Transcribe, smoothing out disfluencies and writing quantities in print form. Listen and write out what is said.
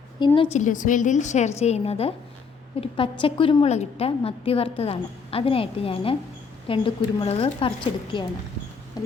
ഇന്ന് ചില്ലൂസ് വേൾഡിൽ ഷെയർ ചെയ്യുന്നത് ഒരു പച്ചക്കുരുമുളകിട്ട മത്തി വറുത്തതാണ്. അതിനായിട്ട് ഞാൻ 2 കുരുമുളക് പറിച്ചെടുക്കുകയാണ്.